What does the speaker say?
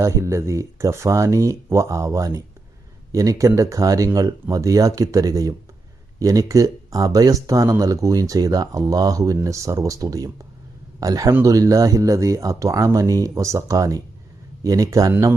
അൽഹംദുലില്ലാഹില്ലദി കഫാനി വ ആവാനി, എനിക്കെന്റെ കാര്യങ്ങൾ മതിയാക്കി തരികയും എനിക്ക് അഭയസ്ഥാനം നൽകുകയും ചെയ്ത അള്ളാഹുവിന് സർവസ്തുതിയും. അൽഹംദുലില്ലാഹില്ലദി അത്വഅമനി വസഖാനി, എനിക്ക് അന്നം